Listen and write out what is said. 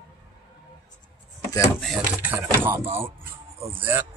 That had to kind of pop out of that.